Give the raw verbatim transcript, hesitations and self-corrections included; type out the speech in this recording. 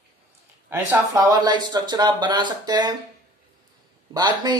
ऐसा flower like structure आप बना सकते हैं। बाद में।